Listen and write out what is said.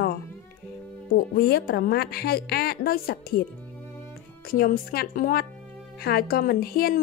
ពួកវាប្រមាថហៅអាដោយសត្វធាតុ។ ខ្ញុំស្ងាត់មាត់ ហើយក៏មិនហ៊ាន។